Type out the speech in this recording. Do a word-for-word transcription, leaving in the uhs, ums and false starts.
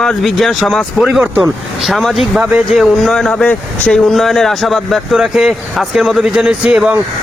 সমাজ বিজ্ঞান, সমাজ পরিবর্তন, সামাজিকভাবে যে উন্নয়ন হবে সেই উন্নয়নের আশাবাদ ব্যক্ত রাখে আজকের মতো বিদায় নিচ্ছি এবং।